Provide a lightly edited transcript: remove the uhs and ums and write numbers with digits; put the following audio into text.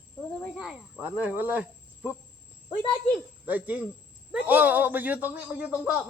เออไม่ใช่อ่ะ วัดเลยวัดเลยปุ๊บ เฮ้ยได้จริง ได้จริง ได้จริง โอ้โอ้มายืนตรงนี้มายืนตรงพ่อ